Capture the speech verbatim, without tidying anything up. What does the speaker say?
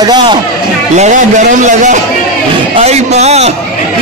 लगा लगा गरम लगा। आई माँ।